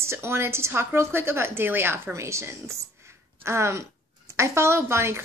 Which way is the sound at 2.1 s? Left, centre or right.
Right.